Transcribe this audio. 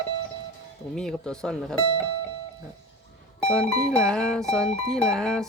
ตัวมีกับตัวซ่อนนะครับ ซอนที่ลาซอนที่ลา